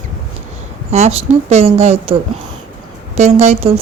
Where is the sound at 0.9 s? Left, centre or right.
Right.